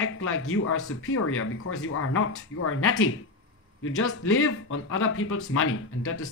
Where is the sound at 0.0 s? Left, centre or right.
Left.